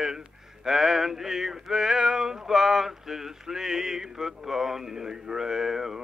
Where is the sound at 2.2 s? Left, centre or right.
Centre.